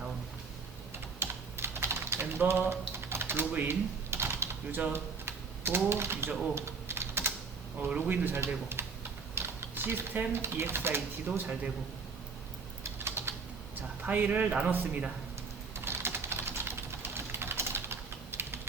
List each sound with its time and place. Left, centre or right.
1.2 s typing: right
5.9 s speech: right
6.5 s typing: right
7.9 s speech: right
8.8 s typing: right
9.3 s speech: right
13.0 s typing: right
14.0 s a man's voice: right
15.7 s typing: right